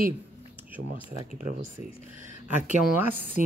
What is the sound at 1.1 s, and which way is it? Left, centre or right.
Speech, right.